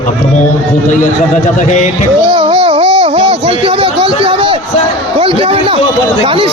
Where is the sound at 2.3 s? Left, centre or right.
Right.